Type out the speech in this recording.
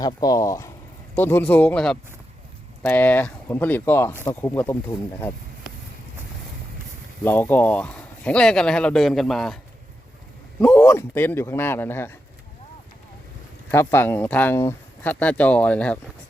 ครับก็ ต้นทุนสูงนะครับ แต่ผลผลิตก็ต้องคุ้มกับต้นทุนนะครับ เราก็แข็งแรงกันนะฮะเราเดินกันมา นู่นเต็นท์อยู่ข้างหน้าแล้วนะฮะ ครับฝั่งทางทัดหน้าจอเลยนะครับ